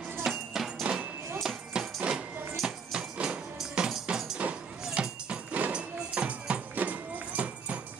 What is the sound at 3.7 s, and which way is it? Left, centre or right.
Music, centre.